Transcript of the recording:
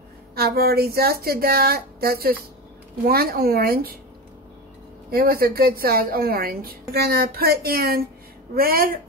I've already zested that. That's just one orange. It was a good size orange. We're going to put in red